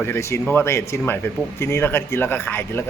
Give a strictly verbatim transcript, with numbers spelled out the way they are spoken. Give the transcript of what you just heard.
ทีละชิ้นเพราะว่าถ้าเห็นชิ้นใหม่ไปปุ๊บทีนี้แล้วก็กินแล้วก็ขายกินแล้วก็